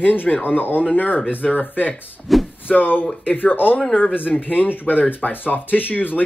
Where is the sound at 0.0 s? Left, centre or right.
Left.